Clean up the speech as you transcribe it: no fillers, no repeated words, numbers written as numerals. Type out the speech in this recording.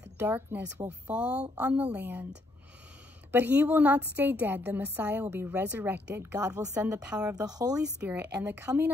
Darkness will fall on the land. But he will not stay dead. The Messiah will be resurrected. God will send the power of the Holy Spirit, and the coming